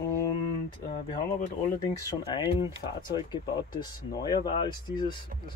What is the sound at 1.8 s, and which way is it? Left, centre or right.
Speech, centre.